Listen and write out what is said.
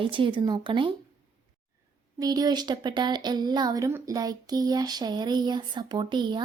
ചെയ്ത് നോക്കണേ. വീഡിയോ ഇഷ്ടപ്പെട്ടാൽ എല്ലാവരും ലൈക്ക് ചെയ്യുക, ഷെയർ ചെയ്യുക, സപ്പോർട്ട് ചെയ്യുക.